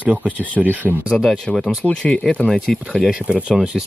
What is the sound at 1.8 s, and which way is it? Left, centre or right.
Speech, left.